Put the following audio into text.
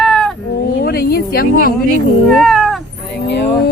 โอ้ได้ยินเสียงห้องอยู่ในหู โอ้